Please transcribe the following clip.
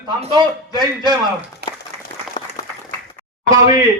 थांबतो. जय हिंद, जय महाराष्ट्र. भावी.